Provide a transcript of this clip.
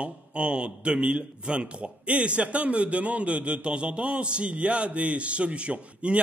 en 2023. Et certains me demandent de temps en temps s'il y a des solutions. Il n'y a